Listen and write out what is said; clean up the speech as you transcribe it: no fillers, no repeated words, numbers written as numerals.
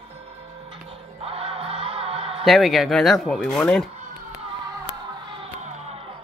There we go, guys. That's what we wanted.